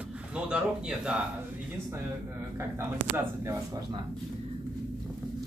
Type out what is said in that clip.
Но дорог нет, да. Единственное, как-то амортизация для вас важна.